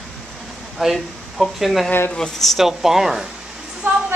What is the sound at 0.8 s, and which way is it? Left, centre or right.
Speech, centre.